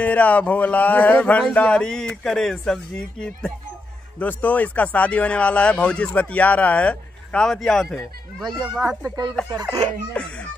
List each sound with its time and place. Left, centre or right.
0.0 s speech: centre
4.2 s speech: left; by 8.9 s centre
9.4 s speech: centre
10.1 s a sound: centre